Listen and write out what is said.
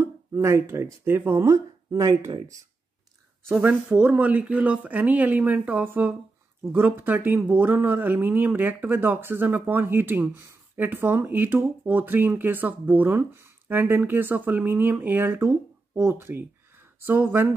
Nitrides. They form nitrides. So when four molecule of any element of group 13, boron or aluminium, react with oxygen upon heating, it form E2O3 in case of boron, and in case of aluminium Al2O3. So when